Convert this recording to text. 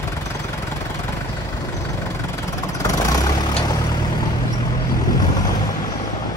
(no speech)